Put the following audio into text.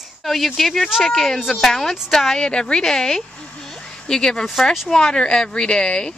So you give your chickens a balanced diet every day. You give them fresh water every day.